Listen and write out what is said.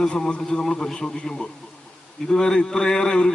സംബന്ധിച്ച് നമ്മൾ പരിശോധിക്കുമ്പോൾ ഇതുവരെ ഇത്രയേറെ ഒരു